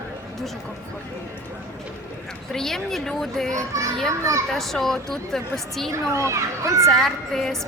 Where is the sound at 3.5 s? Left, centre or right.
Right.